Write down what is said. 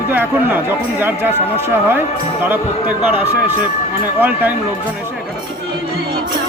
শুধু এখন না, যখন যার যা সমস্যা হয় তারা প্রত্যেকবার আসে, এসে মানে অল টাইম লোকজন এসে এখানে।